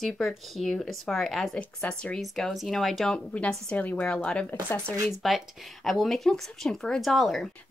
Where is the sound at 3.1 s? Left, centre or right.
Left.